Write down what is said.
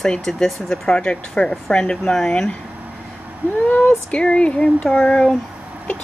I did this as a project for a friend of mine. Oh, scary Hamtaro. I